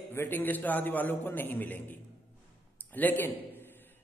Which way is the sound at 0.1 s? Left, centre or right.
Left.